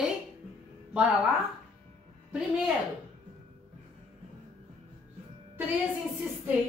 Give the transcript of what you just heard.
Bora lá? Primeiro, 3 insistências.